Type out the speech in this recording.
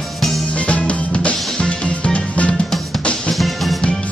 (no speech)